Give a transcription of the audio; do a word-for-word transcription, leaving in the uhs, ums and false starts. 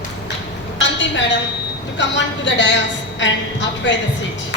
Shanti madam to come on to the dais and occupy the seat.